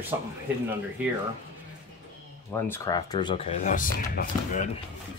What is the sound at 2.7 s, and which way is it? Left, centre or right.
Speech, centre.